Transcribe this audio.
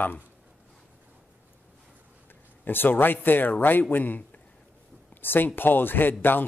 And so right there, right when St. Paul's head bounced